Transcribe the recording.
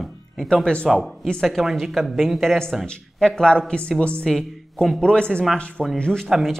Então, pessoal, isso aqui é uma dica bem interessante. É claro que se você comprou esse smartphone justamente